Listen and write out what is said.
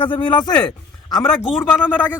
কাছে মিল আছে? আমরা গুড় বানানোর আগে।